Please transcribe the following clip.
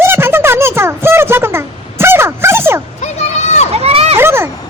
일의 반성도 없는 저 세월호 기억공간 철거하십시오! 여러분!